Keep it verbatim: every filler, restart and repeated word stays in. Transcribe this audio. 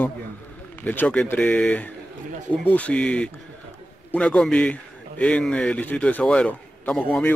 Del choque entre un bus y una combi en el distrito de Desaguadero. Estamos con un amigo.